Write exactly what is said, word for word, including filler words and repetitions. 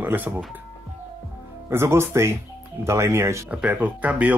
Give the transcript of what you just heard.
Olha essa boca. Mas eu gostei da line art. A Pepa, o cabelo.